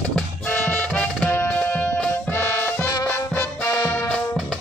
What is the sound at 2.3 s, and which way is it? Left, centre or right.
Music, left.